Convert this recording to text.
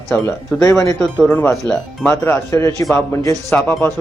चावला. सुदैवाने तो तरुण वाचला. मात्र आश्चर्याची बाब म्हणजे सापापासून.